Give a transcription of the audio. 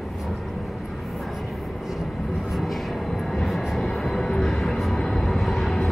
(no speech)